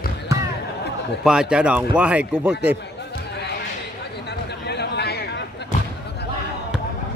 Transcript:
Một pha trả đòn quá hay của Phước Team.